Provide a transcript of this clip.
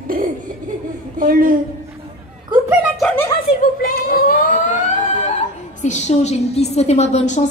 Oh le... Coupez la caméra, s'il vous plaît. C'est chaud, j'ai une piste, souhaitez-moi bonne chance.